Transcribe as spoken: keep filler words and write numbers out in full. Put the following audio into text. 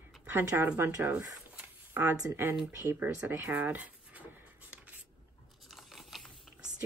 Punch out a bunch of odds and end papers that I had.